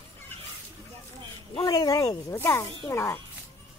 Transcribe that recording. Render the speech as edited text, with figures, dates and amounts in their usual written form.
15 KG ধরে দিয়ে দিচ্ছি, বুঝছা? কি মনে হয়?